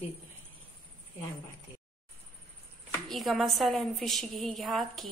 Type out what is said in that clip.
ಈಗ ಮಸಾಲೆಯನ್ನು ಫಿಶ್ಶಿಗೆ ಹೀಗೆ ಹಾಕಿ.